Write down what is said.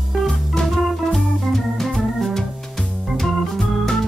(no speech)